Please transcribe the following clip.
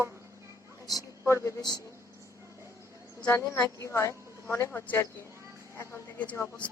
শীত পড়বে বেশি, জানি না কি হয়, কিন্তু মনে হচ্ছে আর কি এখন থেকে যে অবস্থা।